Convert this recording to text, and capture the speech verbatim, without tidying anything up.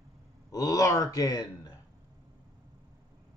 Larkin.